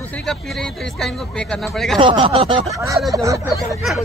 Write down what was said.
दूसरी का पी रही हैं तो इसका इनको पे करना पड़ेगा। अरे जरूर पे करेंगे।